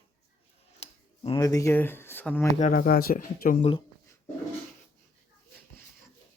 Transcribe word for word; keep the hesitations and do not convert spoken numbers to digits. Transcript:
এদিকে সানমাইকা রাখা আছে চোঙগুলো।